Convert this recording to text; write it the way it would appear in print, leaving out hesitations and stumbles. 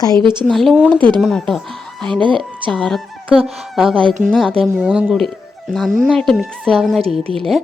കൈവച്ച് നല്ലോണം തിരുമണം കേട്ടോ. അതിന്റെ ചാറൊക്കെ വരുന്ന അതേ മൂന്നും കൂടി നന്നായിട്ട് മിക്സ് ആവുന്ന രീതിയിൽ.